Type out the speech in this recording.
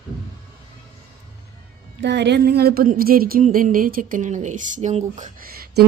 ഇതാരാ നിങ്ങളിപ്പം വിചാരിക്കും, ഇതെന്റെ ചെക്കനാണ് ഗൈസ്, ജങ്കുക്ക്.